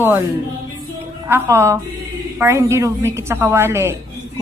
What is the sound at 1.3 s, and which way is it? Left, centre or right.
Speech, centre.